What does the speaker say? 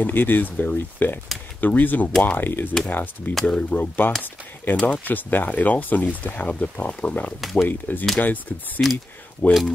And it is very thick. The reason why is it has to be very robust, and not just that, it also needs to have the proper amount of weight. As you guys could see, when